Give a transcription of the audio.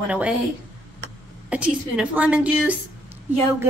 Went away. A teaspoon of lemon juice, yogurt.